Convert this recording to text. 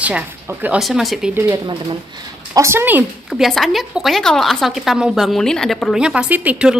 Chef. Oke, Ocean masih tidur ya teman-teman. Ocean nih kebiasaan dia pokoknya kalau asal kita mau bangunin ada perlunya pasti tidur.